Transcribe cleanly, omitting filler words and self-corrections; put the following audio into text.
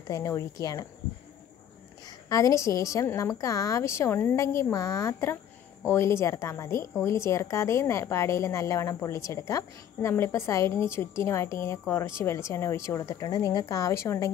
തന്നെ ഒഴിക്കുകയാണ്. അതിനുശേഷം നമുക്ക് ആവശ്യമുണ്ടെങ്കിൽ മാത്രം ഓയിൽ ചേർത്താൽ മതി. ഓയിൽ ചേർക്കാതെ പാടയിൽ നല്ലവണ്ണം പൊള്ളിച്ചെടുക്കാം. നമ്മളിപ്പോൾ സൈഡിന് ചുറ്റിനുമായിട്ട് ഇങ്ങനെ കുറച്ച് വെളിച്ചെണ്ണ ഒഴിച്ച് കൊടുത്തിട്ടുണ്ട്. നിങ്ങൾക്ക് ആവശ്യമുണ്ടെങ്കിൽ.